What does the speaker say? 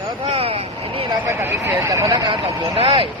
แล้วถ้าไอ้นี่เราไปปฏิเสธกับพนักงานสอบสวนได้